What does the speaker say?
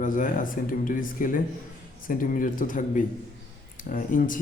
যায়। আর সেন্টিমিটার স্কেলে সেন্টিমিটার তো থাকবেই, ইঞ্চি।